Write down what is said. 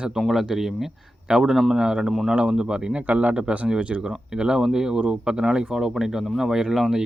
தொங்கலாக தெரியுங்க. தவிடு நம்ம 2-3 நாளாக வந்து பார்த்திங்கன்னா கல்லாட்டை பிசைஞ்சு வச்சுருக்கிறோம். இதெல்லாம் வந்து ஒரு 10 நாளைக்கு ஃபாலோ பண்ணிட்டு வந்தோம்னா வயிறெல்லாம் வந்து.